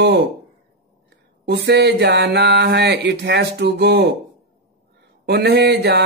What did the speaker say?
उसे जाना है। It has to go. उन्हें।